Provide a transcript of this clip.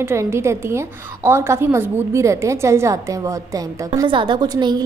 Trendy रहती हैं और काफ़ी मजबूत भी रहते हैं, चल जाते हैं बहुत टाइम तक। हमें ज़्यादा कुछ नहीं।